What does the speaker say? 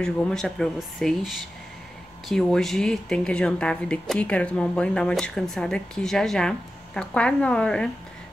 Vou mostrar pra vocês que hoje tem que adiantar a vida aqui. Quero tomar um banho e dar uma descansada aqui já já. Tá quase na hora.